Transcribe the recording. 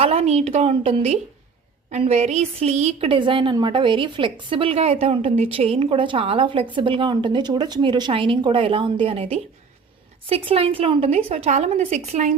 చాలా నీట్గా ఉంటుంది and very sleek design అనమాట. వెరీ ఫ్లెక్సిబుల్గా అయితే ఉంటుంది. చైన్ కూడా చాలా ఫ్లెక్సిబుల్గా ఉంటుంది. చూడొచ్చు మీరు షైనింగ్ కూడా ఎలా ఉంది అనేది. 6 లైన్స్లో ఉంటుంది. సో చాలామంది 6 లైన్స్.